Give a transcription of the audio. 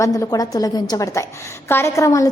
ఇబ్బందులు కూడా తొలగించబడతాయి. కార్యక్రమాలు.